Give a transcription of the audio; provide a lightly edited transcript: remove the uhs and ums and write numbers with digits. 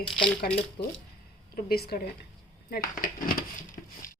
వేసుకొని కల్లుప్పు రుబ్బేసుకోవడమే.